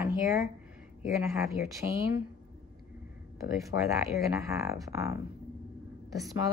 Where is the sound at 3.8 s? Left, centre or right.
Centre.